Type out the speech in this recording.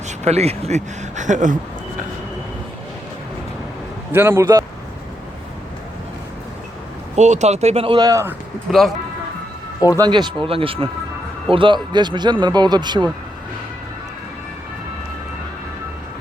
Şüpheli geldi. Canım burada o tahtayı ben oraya bırak. Oradan geçme, oradan geçme. Orada geçme canım, benim orada bir şey var.